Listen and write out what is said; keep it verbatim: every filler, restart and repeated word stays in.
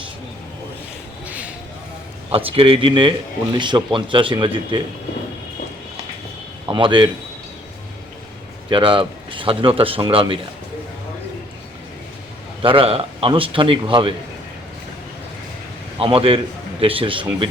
আজকের এই দিনে উনিশশো পঞ্চাশ ইংরেজিতে আমাদের যারা স্বাধীনতা সংগ্রামীরা, তারা আনুষ্ঠানিকভাবে আমাদের দেশের সংবিধান।